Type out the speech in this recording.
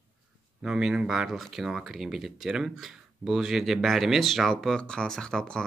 Мынау менің барлық киноға кірген билеттерім. Бұл жерде бәрі емес, жалпы сақталып қалған.